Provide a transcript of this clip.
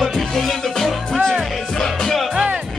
People in the front, put your hands up.